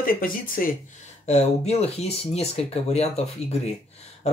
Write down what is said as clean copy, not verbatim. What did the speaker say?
В этой позиции у белых есть несколько вариантов игры.